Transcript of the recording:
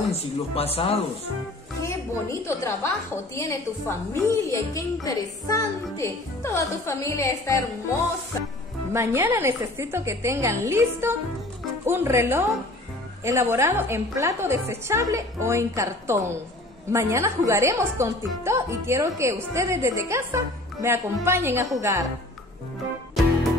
En siglos pasados. Qué bonito trabajo tiene tu familia y qué interesante. Toda tu familia está hermosa. Mañana necesito que tengan listo un reloj elaborado en plato desechable o en cartón. Mañana jugaremos con TikTok y quiero que ustedes desde casa me acompañen a jugar.